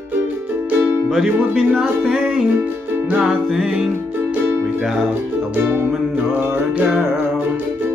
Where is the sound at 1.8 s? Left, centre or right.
Centre.